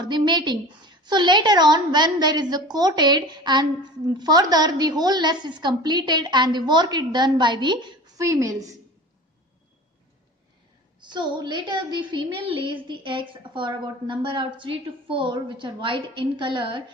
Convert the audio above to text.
The mating. So later on, when there is a courted and further the whole nest is completed and the work is done by the females. So later the female lays the eggs for about number of 3 to 4, which are white in color.